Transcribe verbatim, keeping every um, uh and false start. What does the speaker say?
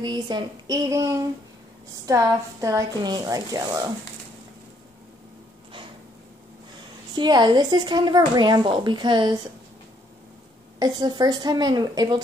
And eating stuff that I can eat, like Jell-O. So yeah, this is kind of a ramble because it's the first time I'm able